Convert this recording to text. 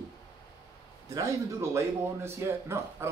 Did I even do the label on this yet? No, I don't.